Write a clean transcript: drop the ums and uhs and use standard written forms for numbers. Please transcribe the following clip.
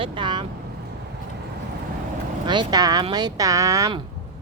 ไม่ตาม ไม่ตาม ไม่ตาม